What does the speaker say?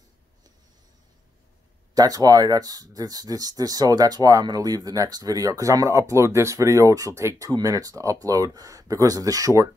That's why so that's why I'm going to leave the next video, because I'm going to upload this video, which will take 2 minutes to upload because of the short